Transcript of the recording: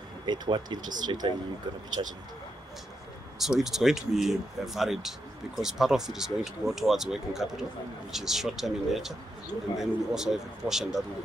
At what interest rate are you going to be charging it? So it's going to be varied, because part of it is going to go towards working capital, which is short-term in nature, and then we also have a portion that will